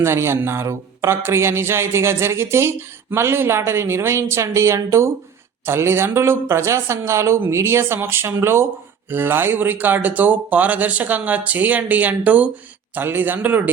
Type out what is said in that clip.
అని అన్నారు. ప్రక్రియ నిజాయితీగా జరిగితే మళ్లీ లాటరీ నిర్వహించండి అంటూ తల్లిదండ్రులు, ప్రజా సంఘాలు, మీడియా సమక్షంలో లైవ్ రికార్డుతో పారదర్శకంగా చేయండి అంటూ తల్లిదండ్రులు.